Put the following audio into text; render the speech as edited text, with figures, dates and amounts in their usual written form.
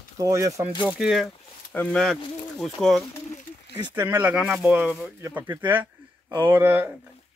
तो ये समझो कि मैं उसको किस टाइम में लगाना ये पपीते हैं और।